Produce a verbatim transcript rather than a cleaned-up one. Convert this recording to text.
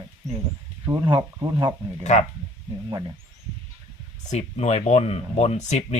นี่ก็ศูนย์หกศูนย์หกนี่เดี๋ยว ครับ นี่งวดเนี่ย สิบหน่วยบนบนสิบนี่